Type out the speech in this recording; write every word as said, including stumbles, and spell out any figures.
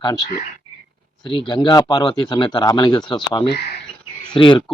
ఆకాంక్షలు. శ్రీ గంగా పార్వతీ సమేత రామలింగేశ్వర స్వామి, శ్రీ.